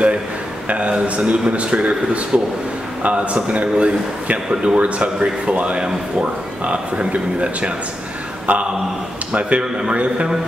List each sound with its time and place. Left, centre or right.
0.7 s a man's voice: right
8.5 s speech: right
9.3 s speech: right